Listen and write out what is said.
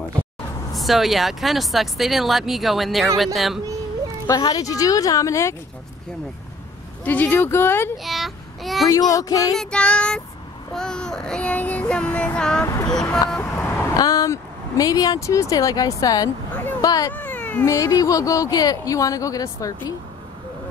So yeah, it kind of sucks. They didn't let me go in there with them. But how did you do, Dominic? Hey, talk to the camera. Did you do good? Yeah. Were you okay? Maybe on Tuesday, like I said. But maybe we'll go get, you want to go get a Slurpee?